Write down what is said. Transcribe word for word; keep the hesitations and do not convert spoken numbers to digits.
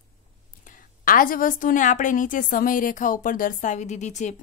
આ જ વસ્તુને આપણે નીચે સમયરેખા ઉપર દર્શાવી દીધી છે.